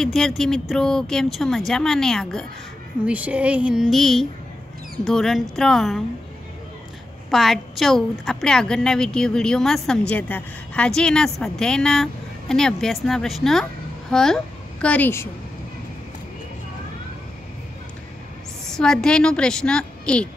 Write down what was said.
વિદ્યાર્થી મિત્રો, કેમ છો? મજામાં ને? આગળ વિષય હિન્દી, ધોરણ 3, પાઠ 14 આપણે આગળના વિડીયોમાં સમજ્યા હતા. આજે એના સ્વાધ્યાયના અને અભ્યાસના પ્રશ્ન હલ કરીશું. સ્વાધ્યાયનો પ્રશ્ન 1.